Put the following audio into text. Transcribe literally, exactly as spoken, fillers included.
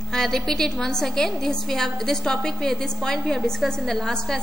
I repeat it once again. This we have this topic we this point we have discussed in the last class.